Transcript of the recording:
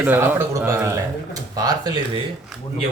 சாப்பிட கொடுப்பாங்கல்ல, பார்சல் இது இங்க.